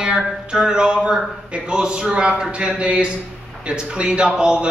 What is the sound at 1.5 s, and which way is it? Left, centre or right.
A man's voice, centre.